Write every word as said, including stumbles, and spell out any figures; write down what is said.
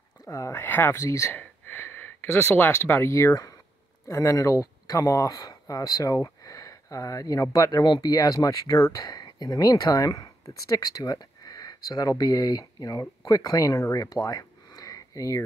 uh, halfsies, 'cause this will last about a year and then it'll come off. Uh, so, uh, you know, but there won't be as much dirt in the meantime that sticks to it. So that'll be a, you know, quick clean and a reapply in a year.